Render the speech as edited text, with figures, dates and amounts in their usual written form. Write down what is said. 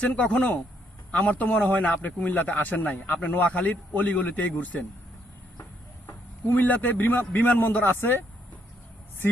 কখনো? আমার তো মনে হয় না আপনি কুমিল্লাতে আসেন নাই, আপনি নোয়াখালীর অলিগলিতেই ঘুরছেন। কুমিল্লাতে বিমানবন্দর আছে।